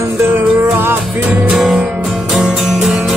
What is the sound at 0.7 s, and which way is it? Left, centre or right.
Music, right.